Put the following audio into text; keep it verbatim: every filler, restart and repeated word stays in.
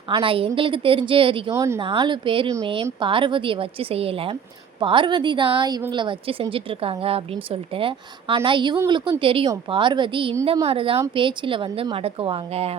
ஆனால் எங்களுக்கு தெரிஞ்ச வரைக்கும் நாலு பேருமே பார்வதியை வச்சு செய்யலை, பார்வதி தான் இவங்கள வச்சு செஞ்சிட்ருக்காங்க அப்படின்னு சொல்லிட்டு. ஆனால் இவங்களுக்கும் தெரியும் பார்வதி இந்த மாதிரி தான் பேச்சில் வந்து மடக்குவாங்க.